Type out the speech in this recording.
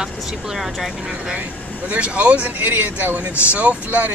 Because people are all driving over there. But there's always an idiot that when it's so flooded.